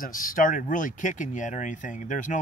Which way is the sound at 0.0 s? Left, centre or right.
Left.